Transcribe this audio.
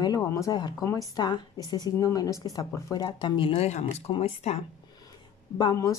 Lo vamos a dejar como está. Este signo menos que está por fuera también lo dejamos como está. Vamos